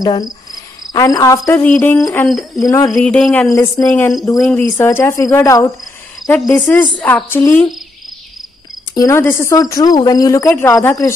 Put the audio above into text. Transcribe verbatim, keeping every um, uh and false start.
Done. And after reading and, you know, reading and listening and doing research, I figured out that this is actually, you know, this is so true. When you look at Radha Krishna,